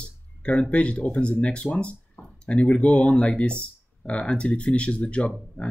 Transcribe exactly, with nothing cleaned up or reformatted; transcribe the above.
Current page, it opens the next ones, and it will go on like this uh, until it finishes the job.